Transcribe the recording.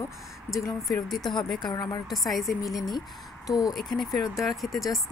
যেগুলো আমার ফেরত দিতে হবে, কারণ আমার একটা সাইজে মিলেনি। তো এখানে ফেরত দেওয়ার ক্ষেত্রে জাস্ট